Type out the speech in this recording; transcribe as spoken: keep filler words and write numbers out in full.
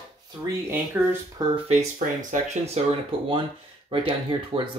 Three anchors per face frame section. So we're gonna put one right down here towards the